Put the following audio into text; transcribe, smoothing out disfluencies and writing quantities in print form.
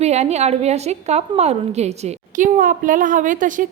आणि आडवे असे काप मारून घ्यायचे किंवा आपल्याला हवे तसे.